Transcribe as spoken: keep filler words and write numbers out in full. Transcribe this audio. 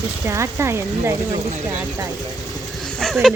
സ്റ്റാർട്ടായി, എന്തായാലും വണ്ടി സ്റ്റാർട്ടായി. അപ്പോൾ.